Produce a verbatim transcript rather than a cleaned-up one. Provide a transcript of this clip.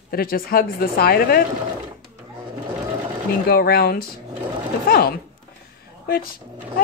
that it just hugs the side of it. And you can go around the foam, which I